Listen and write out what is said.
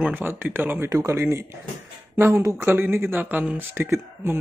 Bermanfaat di dalam video kali ini. Nah, untuk kali ini kita akan sedikit.